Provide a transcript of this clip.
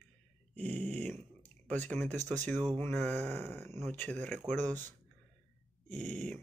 Y básicamente esto ha sido una noche de recuerdos y.